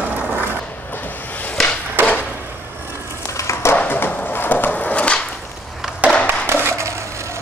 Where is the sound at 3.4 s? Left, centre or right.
Left.